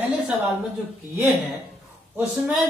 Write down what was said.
पहले सवाल में जो किए हैं उसमें।